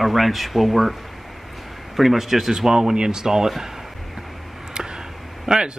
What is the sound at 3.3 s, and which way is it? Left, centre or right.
Speech, centre.